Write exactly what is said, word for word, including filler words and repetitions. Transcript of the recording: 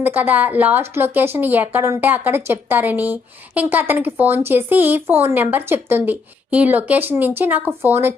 కదా, last location ఎక్కడుంటే అక్కడ చెప్తారని. ఇంకా అతనికి ఫోన్ చేసి ఫోన్ నెంబర్ చెప్తుంది. ఈ లొకేషన్ నుంచి నాకు ఫోన్.